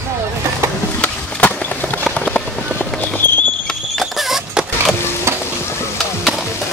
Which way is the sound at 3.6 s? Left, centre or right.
Centre.